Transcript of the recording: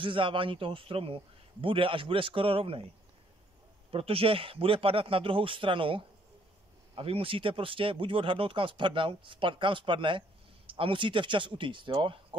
Podřezávání toho stromu bude, až bude skoro rovnej. Protože bude padat na druhou stranu a vy musíte prostě buď odhadnout, kam spadne, a musíte včas utíct, jo?